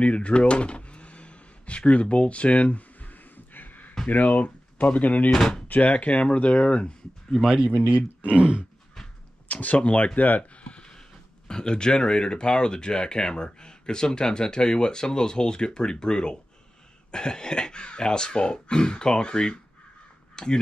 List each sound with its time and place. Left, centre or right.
0.0 s door: left
1.9 s speech: left
3.0 s a sound: left
4.1 s speech: left
5.3 s speech: centre
5.7 s speech: left
7.7 s speech: right
8.2 s speech: right
9.5 s a sound: left
10.1 s speech: left
10.5 s a sound: left
10.8 s speech: left